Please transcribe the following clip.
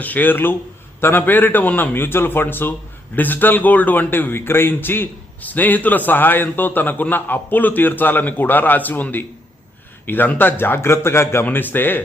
షేర్లు, తన పేరిట ఉన్న mutual funds, digital gold వంటివి విక్రయించి స్నేహితుల సహాయంతో తనకున్న అప్పులు తీర్చాలని కూడా రాసి ఉంది. ఇదంతా జాగ్రత్తగా గమనిస్తే.